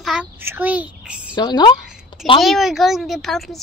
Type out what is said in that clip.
Palm Squeaks. So, no? Today we're going to Palm.